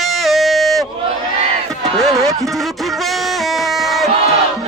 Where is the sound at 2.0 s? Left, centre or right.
Centre.